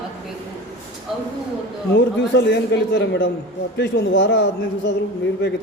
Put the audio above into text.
ಆಗಬೇಕು ಅವ್ರಿಗೂ ಒಂದು. 3 ದಿವಸದಲ್ಲಿ ಏನು ಕಲಿತಾರೆ madam? At least ಒಂದು ವಾರ 15 ದಿವಸ ಆದರೂ ಇರಬೇಕಿತ್ತು.